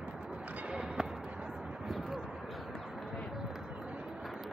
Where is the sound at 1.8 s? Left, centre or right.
Centre.